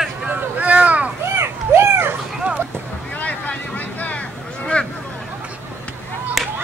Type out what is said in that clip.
Yeah.